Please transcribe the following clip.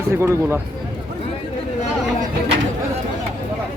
গরুগুলা।